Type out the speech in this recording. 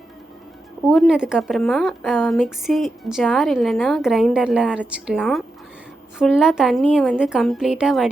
ஊறினதுக்கப்புறமா mixie jar இல்லைன்னா கிரைண்டரில் அரைச்சிக்கலாம். ஃபுல்லாக தண்ணியை வந்து கம்ப்ளீட்டாக.